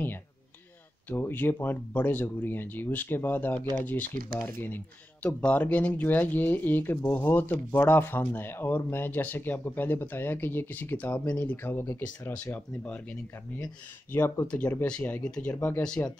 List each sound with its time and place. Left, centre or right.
1.1 s speech: left
12.5 s speech: centre
14.5 s speech: left
16.0 s speech: left